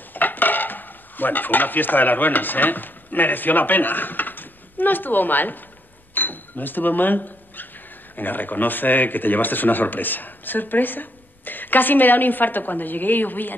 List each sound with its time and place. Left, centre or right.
0.1 s stir: left
6.1 s speech: left